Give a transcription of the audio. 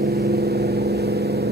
(no speech)